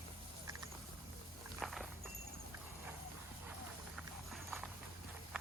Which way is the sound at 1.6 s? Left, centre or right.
Centre.